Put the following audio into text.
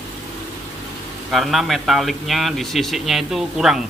Karena metaliknya di sisiknya itu kurang.